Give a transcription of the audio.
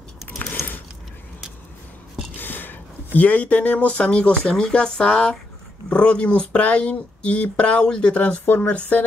Y ahí tenemos, amigos y amigas, a Rodimus Prime y Prowl de Transformers